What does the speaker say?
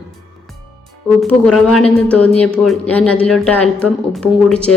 ഉപ്പ് കുറവാണെന്ന് തോന്നിയപ്പോൾ ഞാൻ അതിലോട്ട് അല്പം ഉപ്പും കൂടി.